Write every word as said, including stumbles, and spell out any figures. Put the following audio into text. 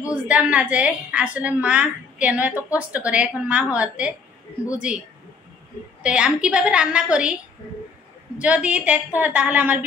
বুঝতাম না যে আসলে মা কেন এত কষ্ট করে, এখন মা হওয়াতে বুঝি। তো আমি কিভাবে রান্না করি যদি দেখতে হয় তাহলে আমার।